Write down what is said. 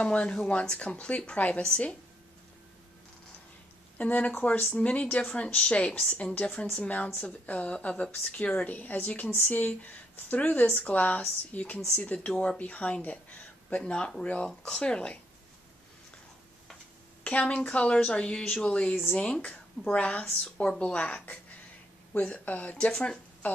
Someone who wants complete privacy. And then, of course, many different shapes and different amounts of obscurity. As you can see through this glass, you can see the door behind it, but not real clearly. Camming colors are usually zinc, brass, or black, with different